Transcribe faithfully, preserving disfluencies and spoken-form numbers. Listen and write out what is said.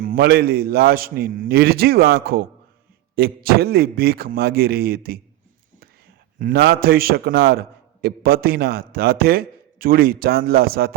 મળેલી લાશની નિર્જીવ આંખો એક છેલ્લી ભીખ માગી રહી હતી. ના થઈ શકનાર એ પતિના હાથે ચૂડી ચાંદલા સાથે.